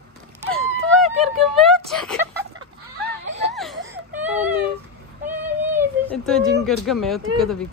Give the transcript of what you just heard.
Това е Гаргамел, чакай. О, не. Ето един Гаргамел тук да ви.